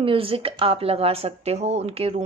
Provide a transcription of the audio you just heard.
Music आप लगा सकते हो उनके रूम।